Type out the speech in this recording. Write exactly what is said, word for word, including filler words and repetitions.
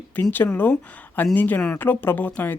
పింఛన్లు అందించనున్నట్లు ప్రభుత్వం.